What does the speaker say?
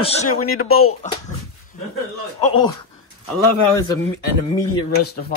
Shit, we need the bolt. Oh, I love how it's an immediate rush to find.